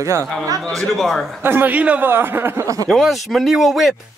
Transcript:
Ja. Gaan we Marino Bar. Marino Bar. Jongens, mijn nieuwe whip.